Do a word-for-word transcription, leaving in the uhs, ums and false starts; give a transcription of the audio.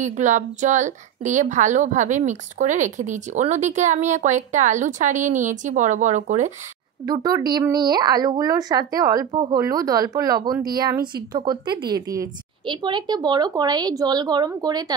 Glove জল দিয়ে ভালোভাবে মিক্সড করে রেখে দিয়েছি। অন্যদিকে আমি কয়েকটা আলু ছাড়িয়ে নিয়েছি বড় বড় করে। দুটো ডিম নিয়ে আলুগুলোর সাথে অল্প হলুদ, অল্প লবণ দিয়ে আমি সিদ্ধ করতে দিয়ে দিয়েছি। এরপর একটা বড় কড়াইয়ে জল গরম করে।